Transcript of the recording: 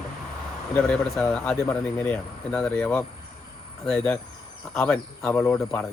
എന്റെ പ്രിയപ്പെട്ട സഹോദരൻ, ആദ്യം പറയുന്നത് ഇങ്ങനെയാണ്, എന്താണെന്നറിയാമോ? അതായത് അവൻ അവളോട് പറഞ്ഞു.